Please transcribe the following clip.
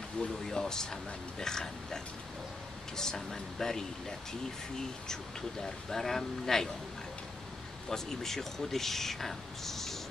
گل و یاسمن بخندد که سمنبری لطیفی چو تو در برم نیامد. باز این می‌شه خود شمس.